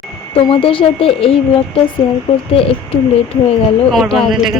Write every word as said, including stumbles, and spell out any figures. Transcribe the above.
তোমাদের সাথে এই ব্লগটা শেয়ার করতে একটু লেট হয়ে গেল। এটা আগে।